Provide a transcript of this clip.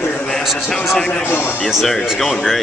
Masses. How's that going? Yes, sir. It's going great.